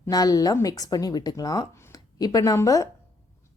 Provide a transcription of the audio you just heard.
நல்லா மிக்ஸ் பண்ணி விட்டுக்கலாம். இப்போ நம்ம